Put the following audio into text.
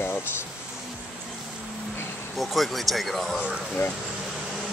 We'll quickly take it all over. Yeah.